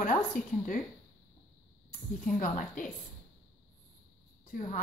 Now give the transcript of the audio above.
What else you can do? You can go like this. Too hard.